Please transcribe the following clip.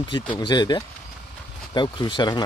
Fit ong·jaide. Da·o krusarang.